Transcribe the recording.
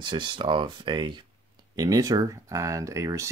Consists of a emitter and a receiver.